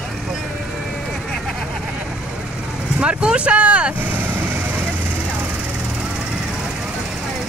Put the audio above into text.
Маркуша!